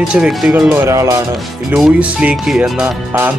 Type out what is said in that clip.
വ്യക്തികളിൽ ഒരാളാണ് Luis leaky എന്ന.